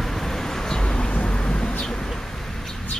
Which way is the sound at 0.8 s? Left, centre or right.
Left.